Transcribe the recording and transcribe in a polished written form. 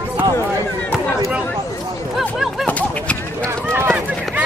Will.